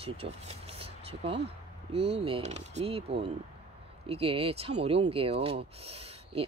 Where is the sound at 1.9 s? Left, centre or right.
Right.